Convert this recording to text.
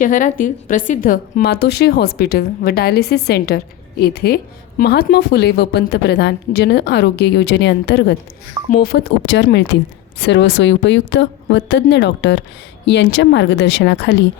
शहरातील प्रसिद्ध मातोश्री हॉस्पिटल व डायलिसिस सेंटर येथे महात्मा फुले व पंतप्रधान जनआरोग्य योजनेअंतर्गत मोफत उपचार मिळतील. सर्व सोयी उपयुक्त व तज्ज्ञ डॉक्टर यांच्या मार्गदर्शनाखाली.